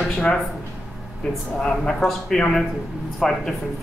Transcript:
Href, did microscopy on it, identified the different